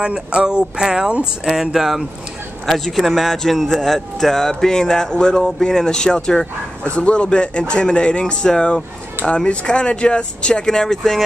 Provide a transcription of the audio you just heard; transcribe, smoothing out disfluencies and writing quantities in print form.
10 pounds, and as you can imagine, that being that little, being in the shelter is a little bit intimidating. So he's kind of just checking everything.